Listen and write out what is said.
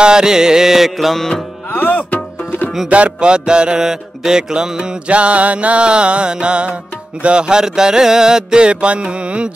کړم، در په در دې کړم جانانا، د هر در دې بن.